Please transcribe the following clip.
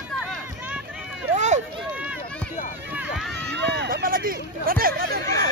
Terus. Tambah lagi. Raden, Raden.